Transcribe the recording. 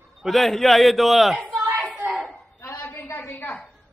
不对，越来越多了。来来，给你盖，给你盖。